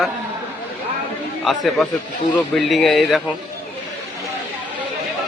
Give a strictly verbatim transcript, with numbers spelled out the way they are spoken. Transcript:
আশেপাশে পুরো বিল্ডিং এ এই দেখো।